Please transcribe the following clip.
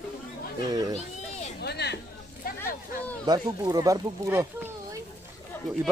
Bar puk puk ro, bar puk puk ro.